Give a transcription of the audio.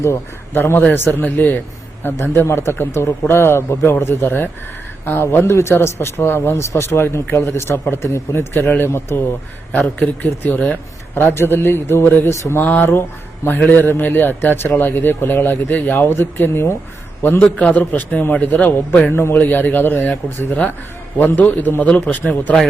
ಧರ್ಮದ ಹೆಸರಿನಲ್ಲಿ ದಂಧೆ ಮಾಡ್ತಕ್ಕಂಥವ್ರು ಕೂಡ ಬೊಬ್ಬೆ ಹೊಡೆದಿದ್ದಾರೆ. ಒಂದು ವಿಚಾರ ಸ್ಪಷ್ಟವಾಗಿ ನಿಮ್ಗೆ ಕೇಳೋದಕ್ಕೆ ಇಷ್ಟಪಡ್ತೀನಿ. ಪುನೀತ್ ಕೆರೆಹಳ್ಳಿ ಮತ್ತು ಯಾರು ಕಿರಿಕೀರ್ತಿಯವರೇ, ರಾಜ್ಯದಲ್ಲಿ ಇದುವರೆಗೆ ಸುಮಾರು ಮಹಿಳೆಯರ ಮೇಲೆ ಅತ್ಯಾಚಾರಗಳಾಗಿದೆ, ಕೊಲೆಗಳಾಗಿದೆ. ಯಾವುದಕ್ಕೆ ನೀವು ಒಂದಕ್ಕಾದರೂ ಪ್ರಶ್ನೆ ಮಾಡಿದರೆ, ಒಬ್ಬ ಹೆಣ್ಣು ಮಗಳಿಗೆ ಯಾರಿಗಾದರೂ ನ್ಯಾಯ ಕೊಡಿಸಿದಿರ? ಒಂದು ಇದು ಮೊದಲು ಪ್ರಶ್ನೆಗೆ ಉತ್ತರ.